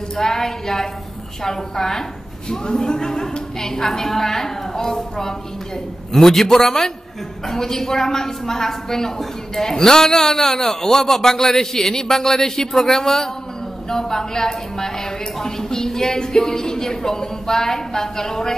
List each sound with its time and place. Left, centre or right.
0.1 s a woman's voice: centre